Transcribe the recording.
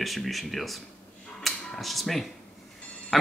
Distribution deals. That's just me.